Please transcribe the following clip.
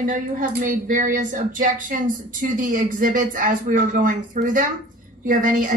I know you have made various objections to the exhibits as we were going through them. Do you have any